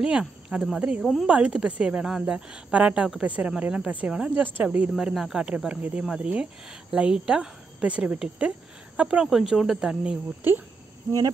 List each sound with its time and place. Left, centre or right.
0.0 s speech: centre
4.9 s speech: centre